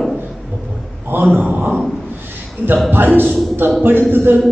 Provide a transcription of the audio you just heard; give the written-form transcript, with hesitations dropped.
ஆனா இந்த பரிசுத்தப்படுத்துதல்.